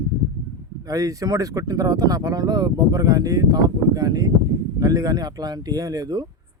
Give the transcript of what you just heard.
అది సిమోడిస్ కొట్టిన తర్వాత నా పొలంలో బొబ్బరు కానీ, తామర పురుగు కానీ, నల్లి కానీ అట్లాంటివి ఏం లేదు.